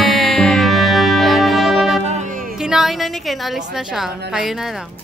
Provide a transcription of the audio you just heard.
Kinain na ni Ken, alis na siya. Kayo na lang.